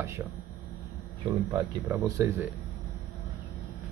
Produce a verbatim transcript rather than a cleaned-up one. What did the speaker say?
Deixa eu limpar aqui para vocês verem.